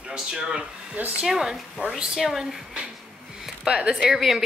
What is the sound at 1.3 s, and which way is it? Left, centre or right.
Speech, centre.